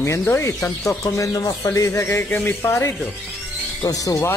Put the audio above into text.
Comiendo y están todos comiendo más felices que mis pajaritos. Con su